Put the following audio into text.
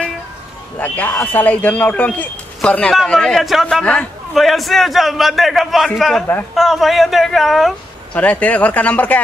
लगा साला इधर नौटंकी करने आता है ना भैया छोटा हाँ? भैया से चल बा देखा फोन स्विच off बा? हाँ भैया देखा। अरे तेरे घर का नंबर क्या है?